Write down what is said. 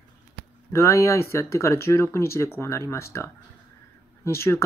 ドライアイスやってから16日でこうなりました。2週間。